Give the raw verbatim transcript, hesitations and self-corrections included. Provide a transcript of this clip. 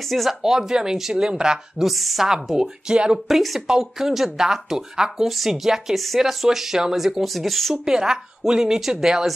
Precisa, obviamente, lembrar do Sabo, que era o principal candidato a conseguir aquecer as suas chamas e conseguir superar o limite delas.